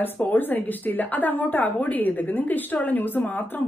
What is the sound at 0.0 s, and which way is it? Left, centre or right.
A woman's voice, left.